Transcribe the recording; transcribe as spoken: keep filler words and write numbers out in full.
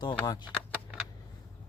Montować.